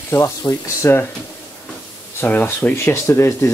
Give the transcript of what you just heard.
To last week's, yesterday's